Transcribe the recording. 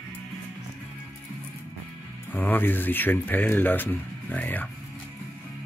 Oh, wie sie sich schön pellen lassen. Naja.